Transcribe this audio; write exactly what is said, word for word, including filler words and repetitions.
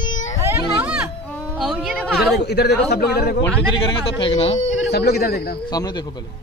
अरे मामा, ये देखो, इधर देखो, इधर देखो, सब लोग इधर देखो। One two three करेंगे तब फेंकना। सब लोग इधर देखना। सामने देखो पहले।